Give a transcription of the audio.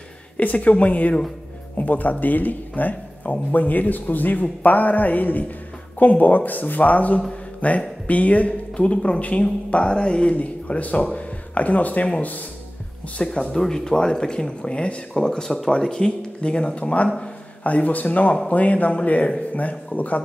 Esse aqui é o banheiro, vamos botar dele, né? É um banheiro exclusivo para ele, com box, vaso, né? Pia, tudo prontinho para ele. Olha só, aqui nós temos um secador de toalha, para quem não conhece, coloca sua toalha aqui, liga na tomada, aí você não apanha da mulher, né? Vou colocar